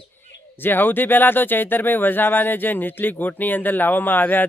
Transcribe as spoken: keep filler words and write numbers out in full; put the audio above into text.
જે સૌથી પહેલાં તો ચૈતરભાઈ વસાવાને જે નીચલી કોર્ટની અંદર લાવવામાં આવ્યા.